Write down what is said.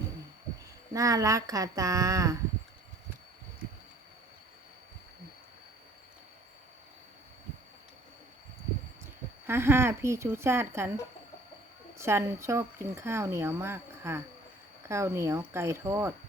น่ารักค่ะตา ฮ่าฮ่าพี่ชูชาติขัน ชันชอบกินข้าวเหนียวมากค่ะ ข้าวเหนียวไก่ทอด